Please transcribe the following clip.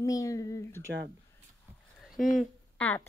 Good job. Up.